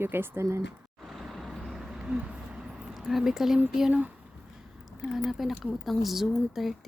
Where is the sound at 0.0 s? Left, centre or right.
Right.